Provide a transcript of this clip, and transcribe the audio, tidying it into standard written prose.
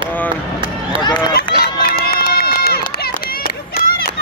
Come on, Marta.